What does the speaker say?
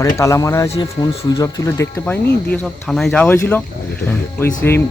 ঘরে তালা মারা আছে, phone switch off ছিল, দেখতে পাইনি। দিয়ে সব থানায় যাওয়া হয়েছিল। ওই সেই।